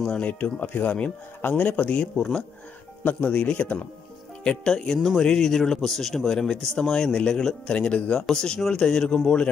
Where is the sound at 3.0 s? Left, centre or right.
Left.